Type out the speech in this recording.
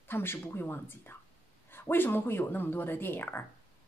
他们是不会忘记的。为什么会有那么多的电影儿？